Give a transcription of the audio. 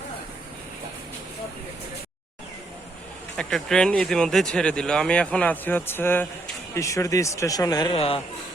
একটা ট্রেন ইতিমধ্যেই ছেড়ে দিল। আমি এখন আছি হচ্ছে ঈশ্বরদী স্টেশনের।